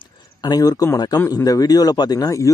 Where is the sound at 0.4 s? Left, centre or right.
Left.